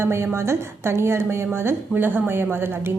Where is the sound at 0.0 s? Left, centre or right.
Right.